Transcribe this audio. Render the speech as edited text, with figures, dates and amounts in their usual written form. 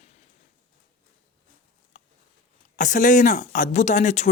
అసలైన అద్భుతాన్ని.